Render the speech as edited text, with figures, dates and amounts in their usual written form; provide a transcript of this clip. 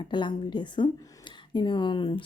Long videos. నేను.